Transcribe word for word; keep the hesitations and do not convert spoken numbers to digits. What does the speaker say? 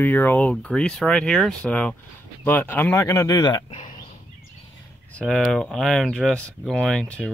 Year old grease right here, so, but I'm not gonna do that. So I am just going to